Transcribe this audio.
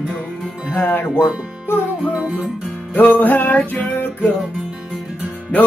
Know how to work 'em, know how to jerk 'em.